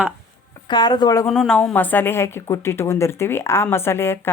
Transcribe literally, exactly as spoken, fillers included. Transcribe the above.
ಖಾರದೊಳಗೂ ನಾವು ಮಸಾಲೆ ಹಾಕಿ ಕುಟ್ಟಿಟ್ಕೊಂಡಿರ್ತೀವಿ. ಆ ಮಸಾಲೆ.